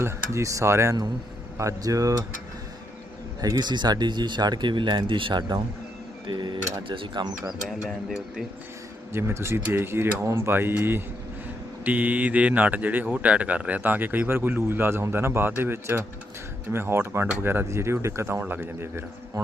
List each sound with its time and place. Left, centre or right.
0.0 s speech: right
3.4 s speech: right
6.8 s speech: right
7.7 s speech: centre
9.1 s speech: right
18.4 s speech: right